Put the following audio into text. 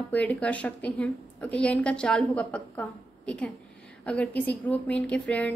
आपको ऐड कर सकते हैं। ओके, या इनका चाल होगा पक्का, ठीक है। अगर किसी ग्रुप में इनके फ्रेंड।